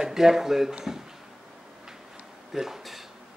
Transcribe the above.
A deck lid that